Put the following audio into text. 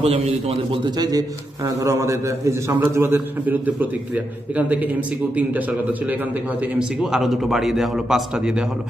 আমি যদি তোমাদের বলতে চাই যে ধরো আমাদের এই যে সাম্রাজ্যবাদের বিরুদ্ধে প্রতিক্রিয়া, এখান থেকে এমসিকিউ 3টা আসার কথা ছিল, এখান থেকে হয়তো এমসিকিউ আরো দুটো বাড়িয়ে দেওয়া হলো, 5টা দিয়ে দেওয়া হলো।